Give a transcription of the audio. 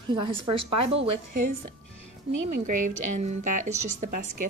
He got his first Bible with his name engraved, and that is just the best gift.